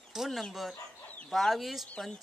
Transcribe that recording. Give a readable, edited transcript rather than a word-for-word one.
Phone number 22.